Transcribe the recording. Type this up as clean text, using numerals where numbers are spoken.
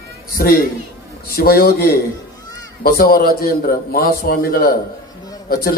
Shri Shivayogi Basavarajendra ಮಹಾಸ್ವಾಮಿಗಳ Achala.